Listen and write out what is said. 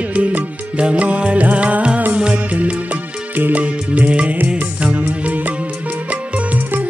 දමාලා මට නම් කෙනෙක් නෑ තමයි.